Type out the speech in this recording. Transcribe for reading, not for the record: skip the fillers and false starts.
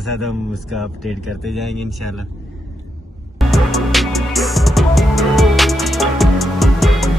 साथ हम उसका अपडेट करते जाएंगे इंशाल्लाह।